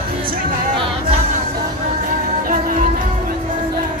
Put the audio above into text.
香港其实目前还需要大家站出来投声。